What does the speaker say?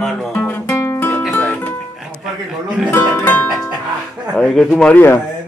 Mano, ya tú sabes. Parque Colombia. Ay, Jesús María.